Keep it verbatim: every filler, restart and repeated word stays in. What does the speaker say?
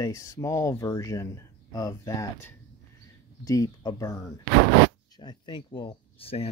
A small version of that deep a burn, which I think will sand.